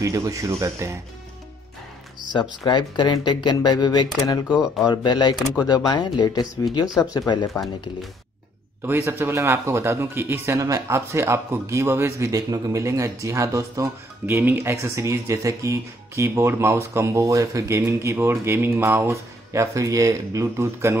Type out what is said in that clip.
Video को शुरू करते हैं। सब्सक्राइब करें टेक ज्ञान बाय विवेक चैनल को और बेल आइकन को दबाएं लेटेस्ट वीडियो सबसे पहले पाने के लिए। तो भाई सबसे पहले मैं आपको बता दूं कि इस चैनल में आपसे आपको गिव अवेज भी देखने को मिलेंगे। जी हाँ दोस्तों, गेमिंग एक्सेसरीज जैसे कि keyboard mouse combo या फिर gaming keyboard, gaming mouse या फिर ये ब्लूटूथ।